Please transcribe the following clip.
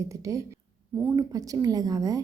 சேர்த்துட்டு 3 பச்சை மிளகாவை.